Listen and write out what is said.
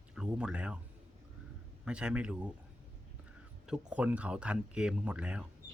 รู้หมดแล้ว ไม่ใช่ไม่รู้ ทุกคนเขาทันเกมหมดแล้ว